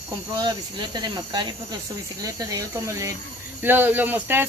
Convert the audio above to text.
Compró la bicicleta de Macario porque su bicicleta de él, como lo mostré.